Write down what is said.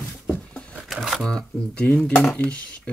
Und zwar den, den ich